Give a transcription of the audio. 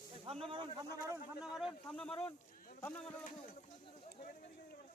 সামনে মারুন, সামনে মারুন, সামনে মারুন, সামনে মারুন, সামনে মারুন।